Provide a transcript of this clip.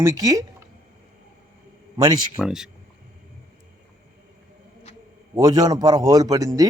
భూమికి మనిషికి. మనిషి. ఓజోన్ పొర హోలు పడింది.